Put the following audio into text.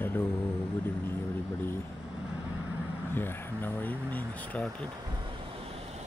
Hello, good evening everybody. Yeah, now evening started.